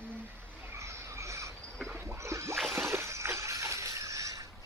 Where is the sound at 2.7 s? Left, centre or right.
Right.